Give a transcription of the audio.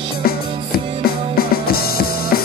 Chance não há.